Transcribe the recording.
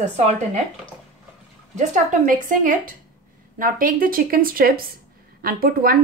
Salt in it. Just after mixing it, now take the chicken strips and put one